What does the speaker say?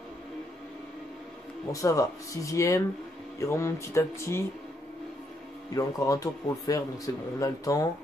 Bon, ça va. Sixième. Il remonte petit à petit. Il a encore un tour pour le faire, donc c'est bon, on a le temps.